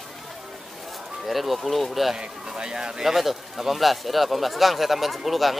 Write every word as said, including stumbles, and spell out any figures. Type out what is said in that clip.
Bayarnya dua puluh udah. Nih, kita bayar. Berapa tuh? delapan belas. Ya udah delapan belas. Kang, saya tambahin sepuluh, Kang.